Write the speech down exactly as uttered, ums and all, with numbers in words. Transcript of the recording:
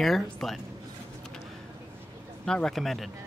Here, but not recommended.